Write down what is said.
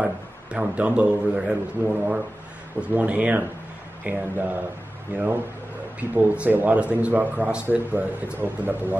Pound dumbbell over their head with one arm, with one hand. And, you know, people say a lot of things about CrossFit, but it's opened up a lot.